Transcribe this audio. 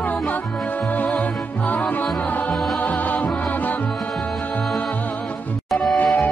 Μαθώ, αμάν, αμάν, αμάν.